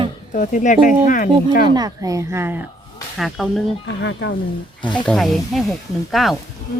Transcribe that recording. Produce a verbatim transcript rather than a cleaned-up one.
ตัวที่แรกได้ห้า ปู หนึ่งเก้า พญานาคให้หาหาเก้าหนึ่ง ห้าเก้าหนึ่ง ห้าเก้า ให้ไข่ให้หกหนึ่งเก้า